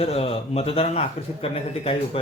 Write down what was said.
तर मतदारांना आकर्षित करण्यासाठी काही उपाय?